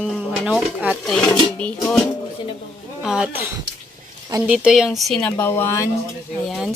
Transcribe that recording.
Manok at ayan yung bihon. At andito yung sinabawan. Ayan.